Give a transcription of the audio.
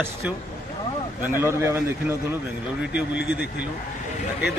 ଆସିଛୁ। ବାଙ୍ଗାଲୋର ବି ଆମେ ଦେଖିନଥିଲୁ, ବାଙ୍ଗାଲୋର ବି ଟିକେ ବୁଲିକି ଦେଖିଲୁ।